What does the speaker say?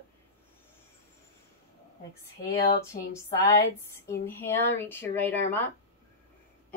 Exhale, change sides. Inhale, reach your right arm up.